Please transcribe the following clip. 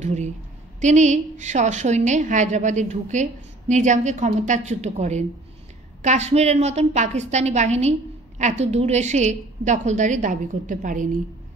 তিনি সসৈন্যে হায়দ্রাবাদে ঢুকে নিজামকে ক্ষমতাচ্যুত করেন। কাশ্মীরের মতন পাকিস্তানি বাহিনী এত দূর এসে দখলদারি দাবি করতে পারেনি।